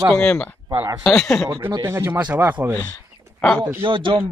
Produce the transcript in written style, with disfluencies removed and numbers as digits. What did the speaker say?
Con Emma. ¿Por qué no te han hecho más abajo? A ver. Yo, John.